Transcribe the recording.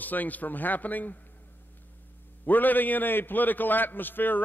Things from happening. We're living in a political atmosphere.